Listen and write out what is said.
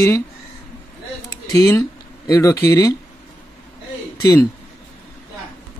Thin, ଏଇଠି ରଖିକିରି thin.